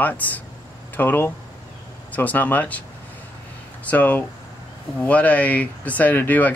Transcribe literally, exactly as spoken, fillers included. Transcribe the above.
Watts total, so it's not much. So what I decided to do, I